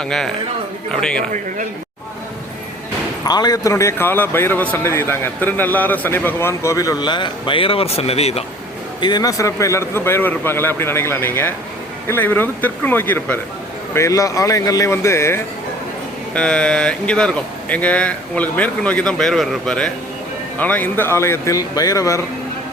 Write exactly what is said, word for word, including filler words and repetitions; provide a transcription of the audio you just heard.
அப்படிங்கிறாங்க. ஆலயத்தினுடைய கால பைரவ சன்னதி தாங்க. திருநள்ளாறு சனி பகவான் கோவில் உள்ள பைரவர் சன்னதி தான் இது. என்ன சிறப்பு? எல்லா இடத்துலையும் பைரவர் இருப்பாங்களே அப்படின்னு நினைக்கலாம் நீங்கள். இல்லை, இவர் வந்து தெற்கு நோக்கி இருப்பார். இப்போ எல்லா ஆலயங்கள்லேயும் வந்து இங்கே தான் இருக்கும். எங்கே உங்களுக்கு மேற்கு நோக்கி தான் பைரவர் இருப்பார். ஆனால் இந்த ஆலயத்தில் பைரவர்.